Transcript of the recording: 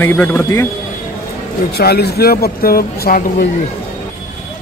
की प्लेट पड़ती है? ये 40 की है, पत्ते 60 रुपए की।